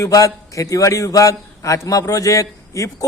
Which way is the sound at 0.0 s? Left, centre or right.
Left.